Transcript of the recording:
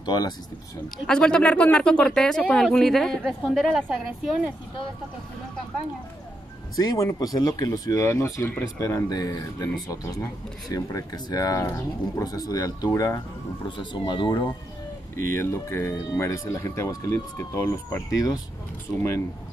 Todas las instituciones. ¿Has vuelto a hablar con Marco Cortés o con algún líder? Responder a las agresiones y todo esto que ocurrió en campaña. Sí, bueno, pues es lo que los ciudadanos siempre esperan de nosotros, ¿no? Siempre que sea un proceso de altura, un proceso maduro, y es lo que merece la gente de Aguascalientes, que todos los partidos sumen.